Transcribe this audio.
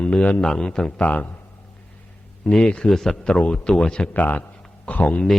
เนื้อหนังต่างๆนี่คือศัตรูตัวฉกาจของเน